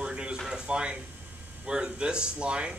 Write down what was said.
What we're going to do is we're going to find where this line